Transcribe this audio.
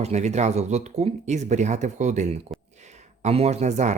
Можна відразу в лотку і зберігати в холодильнику. А можна зараз.